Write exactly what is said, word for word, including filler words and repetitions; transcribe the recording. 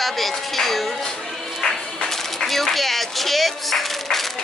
Is cute. You get chips.